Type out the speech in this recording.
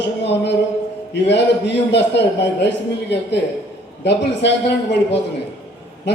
ఉన్నారు. ఈవేళ బియ్యం బస్తా రైస్ మిల్లుకి వెళ్తే డబ్బులు సాయంత్రానికి పడిపోతున్నాయి.